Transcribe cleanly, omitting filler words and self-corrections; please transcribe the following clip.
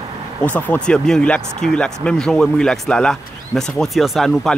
On San Fwontyè byen rilaks, ki rilaks menm jan w wè m rilaks la la. Nan San Fwontyè sa nou pale.